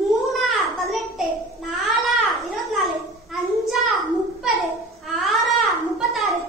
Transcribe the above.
3 18, 4 24, 5 30, 6 36.